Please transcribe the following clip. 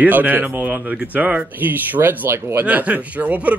He is an animal on the guitar. He shreds like one, that's for sure. We'll put him